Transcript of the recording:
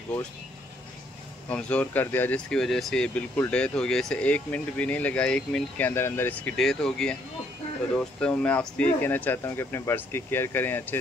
गोश्त कमज़ोर कर दिया, जिसकी वजह से ये बिल्कुल डेथ हो गई। इसे 1 मिनट भी नहीं लगा, 1 मिनट के अंदर अंदर इसकी डेथ हो गई है। तो दोस्तों मैं आपसे ये कहना चाहता हूँ कि अपने बर्ड्स की केयर करें अच्छे।